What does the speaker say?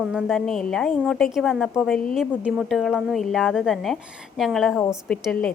ഒന്നും തന്നെ ഇല്ല. ഇങ്ങോട്ടേക്ക് വന്നപ്പോൾ വലിയ ബുദ്ധിമുട്ടുകളൊന്നും ഇല്ലാതെ തന്നെ ഞങ്ങൾ ഹോസ്പിറ്റലിൽ.